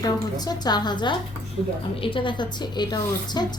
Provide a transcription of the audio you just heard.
এটাও হচ্ছে 4000। আমি এটা দেখাচ্ছি, এটাও হচ্ছে।